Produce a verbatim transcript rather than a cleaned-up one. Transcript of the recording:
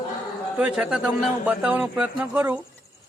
તો એ છતાં તમને હું બતાવવાનો પ્રયત્ન કરું.